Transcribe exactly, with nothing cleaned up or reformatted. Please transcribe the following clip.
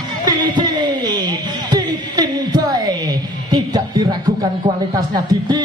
Didi Didin Boy tidak diragukan kualitasnya Didi.